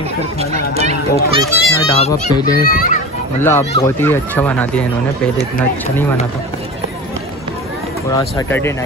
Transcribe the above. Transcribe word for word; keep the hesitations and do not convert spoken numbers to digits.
और कृष्णा ढाबा पहले मतलब अब बहुत ही अच्छा बना दिया इन्होंने, पहले इतना अच्छा नहीं बना था। और आज सैटरडे नाइट।